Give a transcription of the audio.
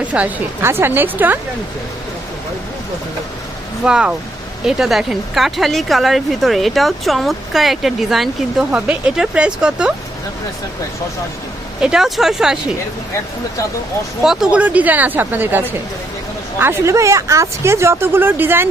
680। আচ্ছা, next one. Wow, এটা দেখেন কাঠালি কালারের ভিতরে, এটাও চমৎকার একটা ডিজাইন কিন্তু হবে। এটার প্রাইস কত? এটাও 680। কতগুলো ডিজাইন আছে আপনাদের কাছে? আসলে ভাইয়া আজকে যতগুলো ডিজাইন।